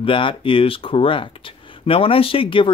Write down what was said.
That is correct. Now, when I say give or